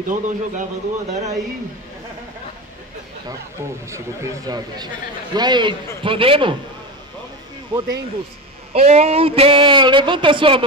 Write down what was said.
Dondon jogava no Andaraí. Tá porra, chegou pesado, tio. E aí, podemos? Podemos. Oh, Del, levanta sua mão.